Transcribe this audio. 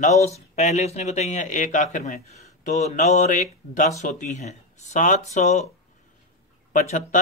9 पहले उसने बताई है, एक आखिर में, तो 9 और 1 10 होती हैं। 775।